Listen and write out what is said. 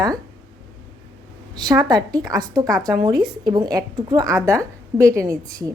7-8টি আস্ত কাঁচামরিচ এবং এক টুকরো আদা বেটে নিচ্ছি।